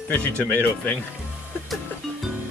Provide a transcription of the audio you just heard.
Fishy tomato thing.